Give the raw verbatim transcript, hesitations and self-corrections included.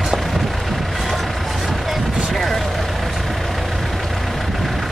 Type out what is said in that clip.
Sure.